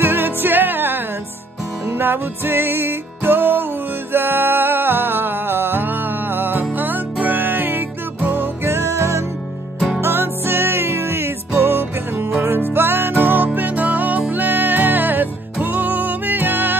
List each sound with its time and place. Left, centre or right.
0.0 s music: right
8.6 s music: right
10.0 s music: right